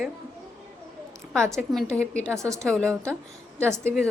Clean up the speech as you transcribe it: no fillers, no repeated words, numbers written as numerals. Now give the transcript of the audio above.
5-1 मिनटं हे पीठ असंच ठेवलं होतं, जास्ती.